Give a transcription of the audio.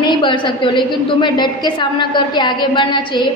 नहीं बढ़ सकते हो, लेकिन तुम्हें डट के सामना करके आगे बढ़ना चाहिए।